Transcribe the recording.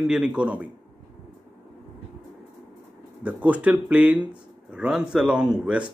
Indian economy. The coastal plains runs along west.